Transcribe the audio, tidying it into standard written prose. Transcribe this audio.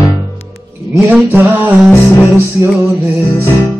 500 versiones.